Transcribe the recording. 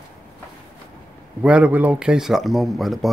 Where are we located at the moment where the